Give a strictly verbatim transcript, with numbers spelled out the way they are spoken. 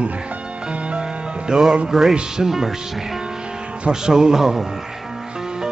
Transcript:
The door of grace and mercy for so long.